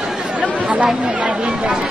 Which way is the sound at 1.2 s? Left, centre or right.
Right.